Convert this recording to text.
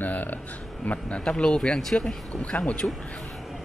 Mặt táp lô phía đằng trước ấy cũng khác một chút.